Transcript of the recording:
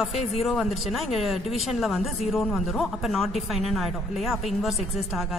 Of A 0 வந்துருச்சுன்னா இங்கே டிவிஷனில் வந்து 0ன்னு வந்துடும். அப்போ நாட் டிஃபைன்னு ஆகிடும் இல்லையா? அப்போ இன்வர்ஸ் எக்ஸிஸ்ட் ஆகாது.